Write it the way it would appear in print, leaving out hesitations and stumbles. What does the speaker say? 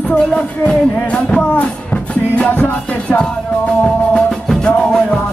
La General Paz, si de allá te echaron, no vuelvas.